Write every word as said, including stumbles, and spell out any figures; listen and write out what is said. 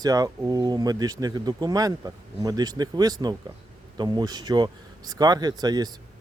У медичних документах, у медичних висновках, тому що скарги — це є.